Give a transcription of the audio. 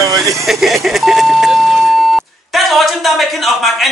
Thanks for watching that making of Mark.